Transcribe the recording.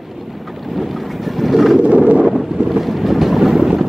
(no speech)